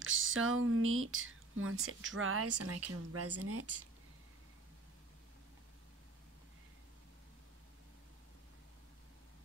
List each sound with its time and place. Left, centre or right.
0.0 s speech: right